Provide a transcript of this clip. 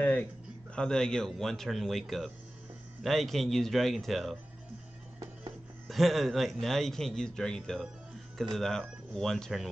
Heck, how did I get one turn wake up? Now you can't use Dragon Tail. Like, now you can't use Dragon Tail because of that one turn.